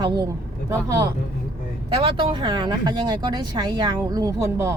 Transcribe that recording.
เขาวงเนาะพ่อ แต่ว่าต้องหานะคะ ยังไงก็ได้ใช้ยางลุงพลบอก